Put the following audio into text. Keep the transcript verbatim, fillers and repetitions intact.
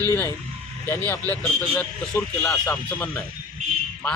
नाही, त्यांनी आपल्या कर्तव्यात कसूर केला असं आमचं म्हणणं आहे.